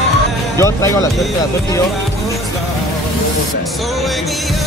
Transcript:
Yo traigo la suerte yo.